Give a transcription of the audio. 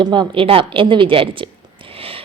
ഇടാം എന്ന് വിചാരിച്ചു.